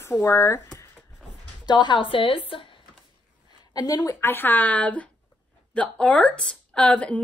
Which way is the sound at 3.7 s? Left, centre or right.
Left.